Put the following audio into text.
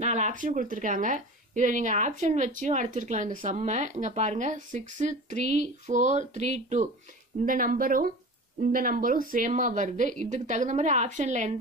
4 option கொடுத்துருக்காங்க. இதை நீங்கள் ஆப்ஷன் வச்சியும் அடிச்சிருக்கலாம் இந்த சம்மை. இங்கே பாருங்க, 6 3 4 3 2 இந்த நம்பரும் இந்த நம்பரும் சேமாக வருது. இதுக்கு தகுந்த மாதிரி ஆப்ஷனில் எந்த